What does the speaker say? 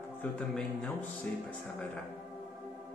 Porque eu também não sei perseverar.